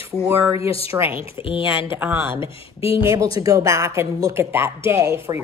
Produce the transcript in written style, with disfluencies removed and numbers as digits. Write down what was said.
For your strength and being able to go back and look at that day for your